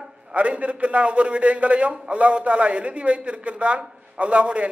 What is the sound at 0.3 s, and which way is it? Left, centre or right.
A man's voice, right.